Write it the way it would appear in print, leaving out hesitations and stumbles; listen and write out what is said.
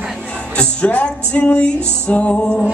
Distractingly so.